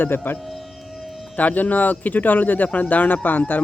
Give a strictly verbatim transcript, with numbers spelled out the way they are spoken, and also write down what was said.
ব্যাপার। তার জন্য কিছুটা হলেও যদি আপনার ধারণা পান তার।